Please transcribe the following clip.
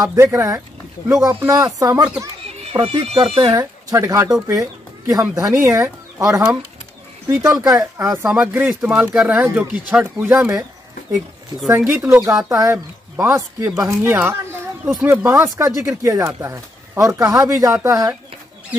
आप देख रहे हैं लोग अपना सामर्थ्य प्रतीत करते हैं छठ घाटों पे कि हम धनी हैं और हम पीतल का सामग्री इस्तेमाल कर रहे हैं, जो कि छठ पूजा में एक संगीत लोग गाता है बांस के बहंगिया, तो उसमें बांस का जिक्र किया जाता है और कहा भी जाता है कि।